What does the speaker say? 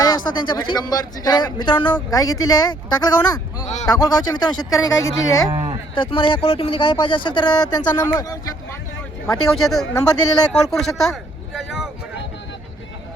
गाय असतात त्यांच्यापाशी. तर मित्रांनो, गाय घेतलेली आहे टाकळगाव ना, टाकळगावच्या मित्रांनो, शेतकऱ्यांनी गाय घेतलेली आहे. तर तुम्हाला ह्या क्वालिटीमध्ये गाय पाहिजे असेल तर त्यांचा नंबर, माटेगावच्या नंबर दिलेला आहे, कॉल करू शकता.